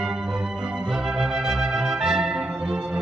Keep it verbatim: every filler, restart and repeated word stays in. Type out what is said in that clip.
(no speech)